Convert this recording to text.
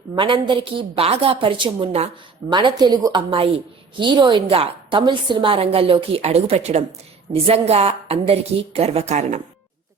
మనందరికీ బాగా పరిచయం ఉన్న మన తెలుగు అమ్మాయి హీరోయిన్ గా తమిళ సినిమా రంగంలోకి అడుగుపెట్టడం నిజంగా అందరికీ గర్వకారణం.